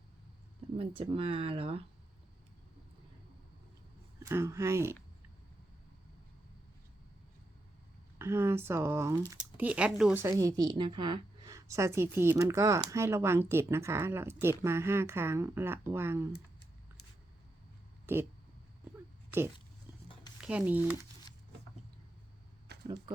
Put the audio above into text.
มันจะมาเหรอ เอาให้52ที่แอดดูสถิตินะคะ สถิติมันก็ให้ระวัง7นะคะ7มา5ครั้ง ระวัง7 7แค่นี้ แล้วก็